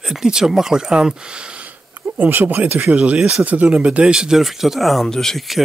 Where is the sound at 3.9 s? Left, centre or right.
Centre.